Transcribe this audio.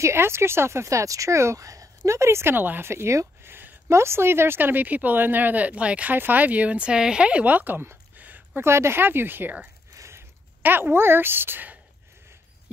If you ask yourself if that's true, nobody's going to laugh at you. Mostly there's going to be people in there that like high-five you and say, hey, welcome. We're glad to have you here. At worst,